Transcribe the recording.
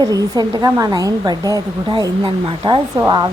రీసెంట్గా మా nine birthday అది కూడా అయిందనమాట. సో ఆ